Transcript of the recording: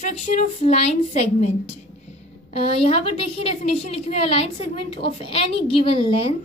Construction of line segment, यहाँ पर देखिए डेफिनेशन लिखी हुई है, line segment of any given length।